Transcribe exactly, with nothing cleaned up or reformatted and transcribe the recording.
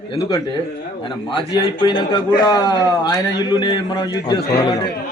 ఎందుకంటే ఆయన మాజీ అయిపోయినాక కూడా ఆయన ఇల్లుని మనం యూజ్ చేస్తున్నామంటే.